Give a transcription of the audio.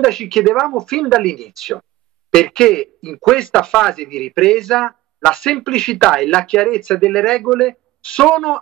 Ci chiedevamo fin dall'inizio, perché in questa fase di ripresa la semplicità e la chiarezza delle regole sono